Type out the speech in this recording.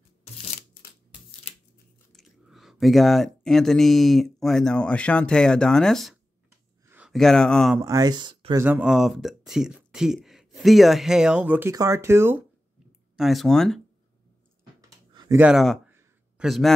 We got Ashante Adonis. We got a Ice Prism of Thea Hale rookie card too. Nice one. We got a Prismatic.